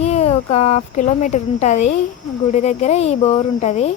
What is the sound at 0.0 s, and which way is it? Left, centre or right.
Speech, left.